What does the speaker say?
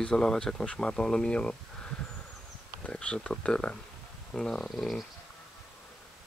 Izolować jakąś matą aluminiową. Także to tyle. No i